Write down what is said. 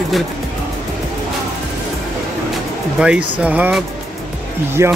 इधर भाई साहब।